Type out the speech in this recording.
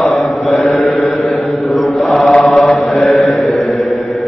घर लुटा है।